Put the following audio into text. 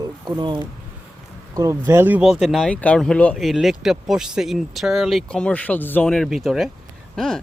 কোনো ভ্যালু বলতে নাই, কারণ হলো এই লেকটা পড়ছে ইন্টায়ারলি কমার্শিয়াল জোনের ভিতরে। হ্যাঁ।